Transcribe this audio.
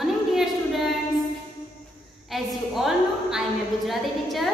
Morning, dear students. As you all know, I am a Gujarati teacher.